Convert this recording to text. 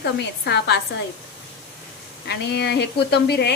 कमी आहेत, 6-5 आहेत. आणि हे कोथिंबीर आहे.